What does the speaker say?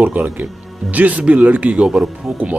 करके जिस भी लड़की के ऊपर फूक।